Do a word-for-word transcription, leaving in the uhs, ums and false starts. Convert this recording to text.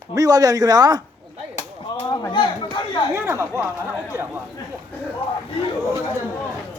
မိသွားပြန်ပြီခင်ဗျာ။ ညနာမှာကွာငါလည်းပြတာကွာ။